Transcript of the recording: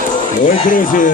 Ой, друзі.